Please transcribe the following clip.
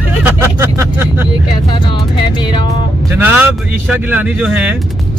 ये कैसा नाम है मेरा? जनाब ईशा गिलानी जो हैं।